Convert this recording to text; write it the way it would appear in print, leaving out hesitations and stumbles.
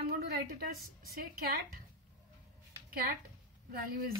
I'm going to write it as, say, cat value is